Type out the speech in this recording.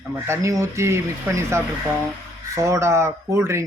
நம்ம தண்ணி ஊற்றி மிக்ஸ் பண்ணி சாப்பிட்ருப்போம். Soda, cool drink.